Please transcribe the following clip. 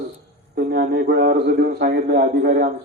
त्यांनी अनेक वेळा अर्ज देऊन सांगितले, अधिकारी आमचे.